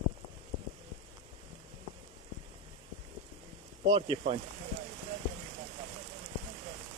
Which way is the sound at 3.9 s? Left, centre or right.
Centre.